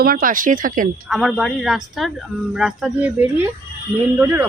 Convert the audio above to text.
তোমার পাশেই থাকেন? আমার বাড়ির রাস্তা দিয়ে বেরিয়ে মেন রোডের।